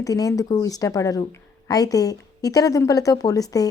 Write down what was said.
తినేందుకు ఇష్టపడరు. అయితే ఇతర దుంపలతో పోలిస్తే.